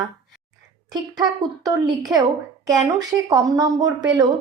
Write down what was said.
ঠিকঠাক উত্তর লিখেও কেন সে কম নম্বর পেল?